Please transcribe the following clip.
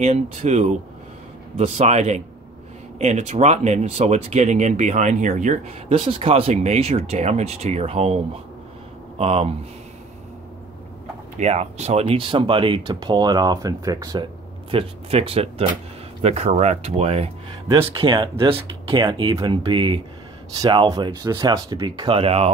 Into the siding, and it's rotten, and so it's getting in behind here. This is causing major damage to your home. Yeah, so it needs somebody to pull it off and fix it. Fix it the correct way. This can't even be salvaged. This has to be cut out.